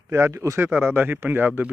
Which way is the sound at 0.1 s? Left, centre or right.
Right.